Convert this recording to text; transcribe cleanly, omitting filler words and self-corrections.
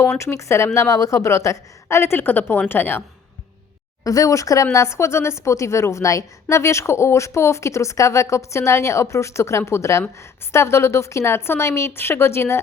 Połącz mikserem na małych obrotach, ale tylko do połączenia. Wyłóż krem na schłodzony spód i wyrównaj. Na wierzchu ułóż połówki truskawek, opcjonalnie opróż cukrem pudrem. Wstaw do lodówki na co najmniej 3 godziny.